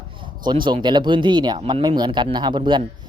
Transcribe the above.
ขนส่งแต่ละพื้นที่เนี่ยมันไม่เหมือนกันนะฮะเพื่อนๆ